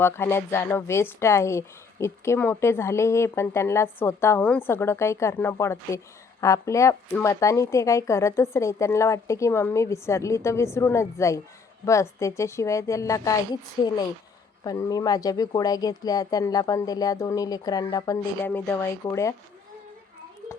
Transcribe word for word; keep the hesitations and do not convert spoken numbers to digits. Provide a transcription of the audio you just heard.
दवाखान्यात जाणं वेस्ट आहे. इतके मोठे झाले हे, पण त्यांना स्वतःहून सगळं काही करणं पडते. आपल्या मताने ते काही करतच नाही. त्यांना वाटते की मम्मी विसरली तर विसरूनच जाईल, बस, त्याच्याशिवाय त्यांना काहीच हे नाही. पण मी माझ्या बी गोळ्या घेतल्या, त्यांना पण दिल्या, दोन्ही लेकरांना पण दिल्या मी दवाई गोळ्या.